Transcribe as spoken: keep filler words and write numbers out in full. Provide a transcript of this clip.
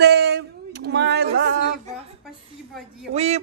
My love. Спасибо, спасибо, девочки. We.